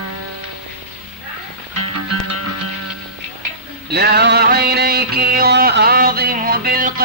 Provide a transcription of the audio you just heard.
لا وعينيك وأعظم.